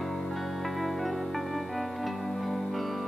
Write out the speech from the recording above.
(no speech)